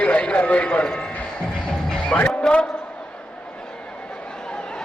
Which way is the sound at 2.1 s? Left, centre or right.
Left.